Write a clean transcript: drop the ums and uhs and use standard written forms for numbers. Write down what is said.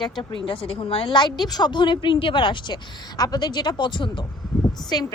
একটা প্রিন্ট আছে দেখুন, মানে লাইট ডিপ সব ধরনের প্রিন্ট এবার আসছে, আপনাদের যেটা পছন্দ সেম।